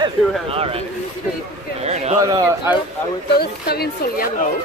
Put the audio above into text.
All right. Fair enough. But I went. Todo está bien soleado. Oh.